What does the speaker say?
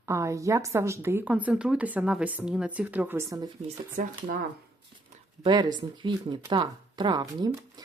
Як завжди, концентруйтеся на весні, на цих трьох весняних місяцях, на березні, квітні та травні.